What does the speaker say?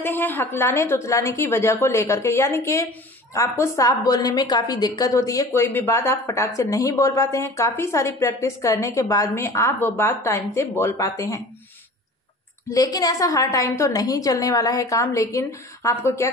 हैं हकलाने तुतलाने की वजह को लेकर के, यानी कि आपको साफ बोलने में काफ़ी दिक्कत होती है, कोई भी बात आप फटाक से नहीं बोल पाते हैं। काफ़ी सारी प्रैक्टिस करने के बाद में आप वो बात टाइम से बोल पाते हैं, लेकिन ऐसा हर टाइम तो नहीं चलने वाला है काम। लेकिन आपको क्या